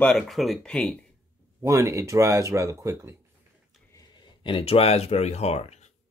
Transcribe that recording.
About acrylic paint, one, it dries rather quickly and it dries very hard.